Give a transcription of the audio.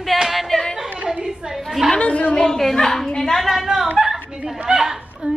Di ay ano eh. Dili na zoom in kay ni. Eh, nana, no.